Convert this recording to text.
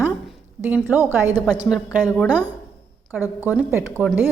దీంట్లో ఒక 5 పచ్చిమిరపకాయలు కూడా కడుక్కొని పెట్టుకోండి.